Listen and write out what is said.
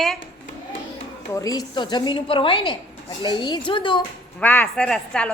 તો રીંછ તો જમીન ઉપર હોય ને, એટલે ઈ જુદું. વાહ, સરસ. ચાલો.